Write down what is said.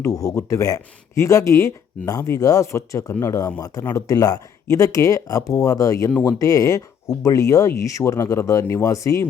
ಹೋಗುತ್ತಿವೆ. ಹೀಗಾಗಿ ನಾವೀಗ ಸ್ವಚ್ಛ ಕನ್ನಡ ಮಾತನಾಡುತ್ತಿಲ್ಲ. ಇದಕ್ಕೆ ಅಪವಾದ ಎನ್ನುವಂತೆ ಹುಬ್ಬಳ್ಳಿಯ ಈಶ್ವರನಗರದ ನಿವಾಸಿ.